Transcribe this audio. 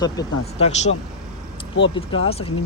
115. Так що по підкрасах.